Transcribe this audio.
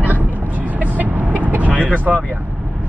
Jesus. China. Yugoslavia.